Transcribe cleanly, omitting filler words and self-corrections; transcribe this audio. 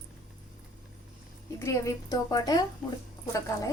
ఈ గ్రేవీతో పాటు ఉడకాలి.